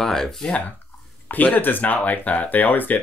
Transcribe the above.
Yeah. PETA does not like that. They always get